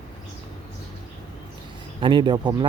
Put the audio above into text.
อันนี้เดี๋ยวผม